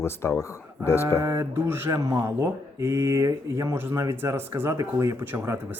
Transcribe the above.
Виставах ДСП? Дуже мало. І я можу навіть зараз сказати, коли я почав грати.